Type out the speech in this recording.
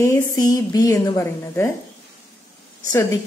ACB എന്ന് പറയുന്നത് ശ്രദ്ധിക്കുക.